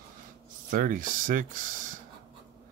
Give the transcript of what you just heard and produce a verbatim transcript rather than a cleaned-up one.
thirty-six.